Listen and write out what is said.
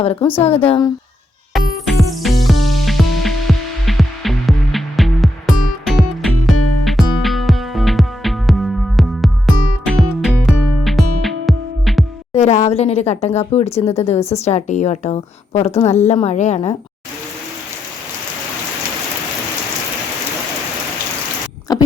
എല്ലാവർക്കും സ്വാഗതം. രാവിലെ തന്നെ ഒരു കട്ടൻ കാപ്പി കുടിച്ച് ഇന്നത്തെ ദിവസം സ്റ്റാർട്ട് ചെയ്യും കേട്ടോ. പുറത്ത് നല്ല മഴയാണ്. അപ്പോൾ